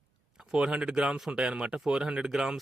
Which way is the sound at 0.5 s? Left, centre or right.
Centre.